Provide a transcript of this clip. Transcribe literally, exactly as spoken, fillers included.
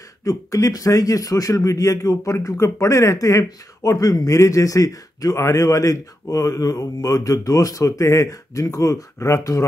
जो क्लिप्स हैं ये सोशल मीडिया के ऊपर चूँकि पड़े रहते हैं और फिर मेरे जैसे जो आने वाले जो दोस्त होते हैं जिनको रातों।